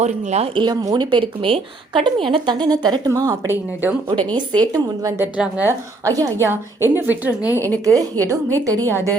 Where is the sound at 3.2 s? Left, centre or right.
Right.